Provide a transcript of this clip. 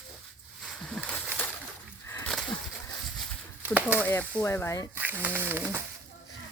คุณพ่อแอบกล้วยไว้นี่